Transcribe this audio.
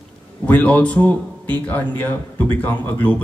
Will also take India to become a global.